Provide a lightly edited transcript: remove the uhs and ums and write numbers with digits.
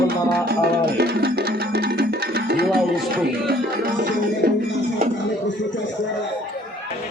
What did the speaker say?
Nana Aware, DYSP.